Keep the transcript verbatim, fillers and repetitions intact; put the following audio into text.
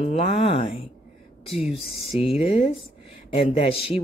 Line. Do you see this? And that she